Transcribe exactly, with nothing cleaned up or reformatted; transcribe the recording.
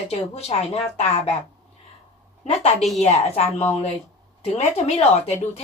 เจอผู้ชายหน้าตาแบบ หน้าตาดีอ่ะอาจารย์มองเลย ถึงแม้จะไม่หล่อแต่ดู